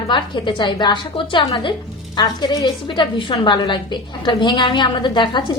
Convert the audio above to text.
বারবার খেতে চাইবে। আশা করছি আপনাদের আজকের এই রেসিপিটা ভীষণ ভালো লাগবে। একটা ভেঙে আমি আপনাদের দেখাচ্ছি।